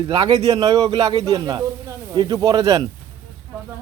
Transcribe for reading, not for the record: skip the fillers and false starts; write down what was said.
আগে দিয়েন না, ওগুলো আগে দিয়েন না, একটু পরে দেন।